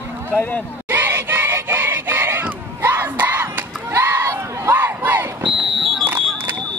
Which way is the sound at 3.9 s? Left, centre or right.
Right.